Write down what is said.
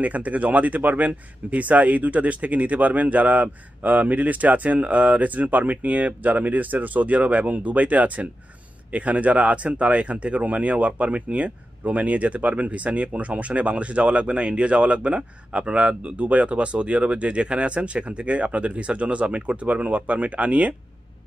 এখান থেকে জমা দিতে পারবেন, ভিসা এই দুইটা দেশ থেকে নিতে পারবেন। যারা মিডল ইস্টে আছেন রেসিডেন্ট পারমিট নিয়ে, যারা মিডল ইস্টের সৌদি আরব এবং দুবাইতে আছেন, এখানে যারা আছেন তারা এখান থেকে রোমানিয়ার ওয়ার্ক পারমিট নিয়ে রোমানিয়া যেতে পারবেন ভিসা নিয়ে, কোনো সমস্যা নেই। বাংলাদেশে যাওয়া লাগবে না, ইন্ডিয়া যাওয়া লাগবে না। আপনারা দুবাই অথবা সৌদি আরবের যে যেখানে আছেন সেখান থেকে আপনাদের ভিসার জন্য সাবমিট করতে পারবেন ওয়ার্ক পারমিট আনিয়ে।